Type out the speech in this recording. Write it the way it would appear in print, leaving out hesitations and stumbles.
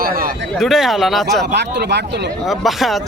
দুটাই হালান। আচ্ছা। বাটতলো।